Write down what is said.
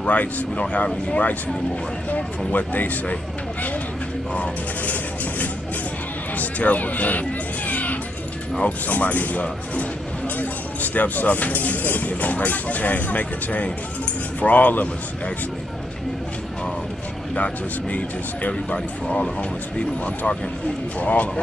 Rights, we don't have any rights anymore, from what they say. It's a terrible thing. I hope somebody steps up and make a change for all of us, actually. Not just me, just everybody, for all the homeless people. I'm talking for all the